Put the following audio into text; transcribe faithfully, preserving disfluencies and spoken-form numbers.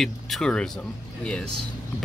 Tourism. Yes.